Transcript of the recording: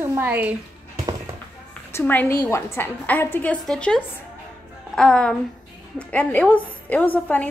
To my knee one time. I had to get stitches. And it was a funny